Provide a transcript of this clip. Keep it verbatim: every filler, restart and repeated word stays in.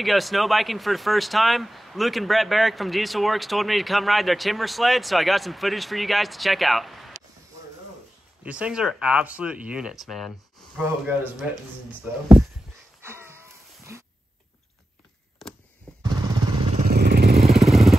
Go snowbiking for the first time. Luke and Brett Barrick from Dieselworks told me to come ride their timber sled, so I got some footage for you guys to check out. What are those? These things are absolute units, man. Bro got his mittens and stuff.